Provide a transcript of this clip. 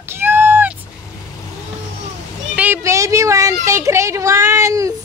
Cute! They baby ones, they grade ones.